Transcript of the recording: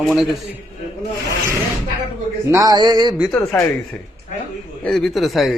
মনে করছি না, এই ভিতরে ছাই হয়ে গেছে, এই ভিতরে ছাই।